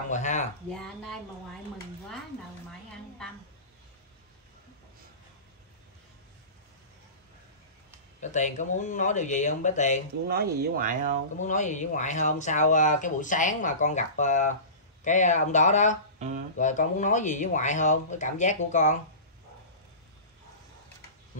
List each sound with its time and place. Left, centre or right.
0.1 s a sound: left
0.7 s a woman's voice: centre
8.2 s speech: left
10.2 s speech: right
11.3 s speech: left
16.2 s speech: right
16.5 s speech: left